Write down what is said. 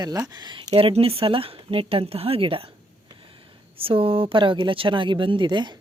ಅಲ್ಲ, ಎರಡನೇ ಸಲ ನೆಟ್ಟಂತಹ ಗಿಡ. ಸೊ ಪರವಾಗಿಲ್ಲ, ಚೆನ್ನಾಗಿ ಬಂದಿದೆ.